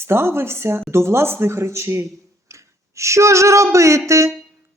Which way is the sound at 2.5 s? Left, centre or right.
Right.